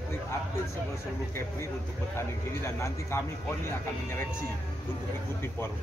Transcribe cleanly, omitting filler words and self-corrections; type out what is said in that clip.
Atlet seluruh Kepri untuk bertanding sini dan nanti kami KONI akan menyeleksi untuk ikuti.